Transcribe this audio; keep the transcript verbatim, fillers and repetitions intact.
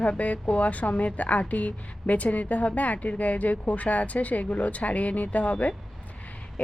ভাবে কোয়া সমেত আটি বেছে নিতে হবে। আটির গায়ে যে খোসা আছে সেগুলো ছাড়িয়ে নিতে হবে।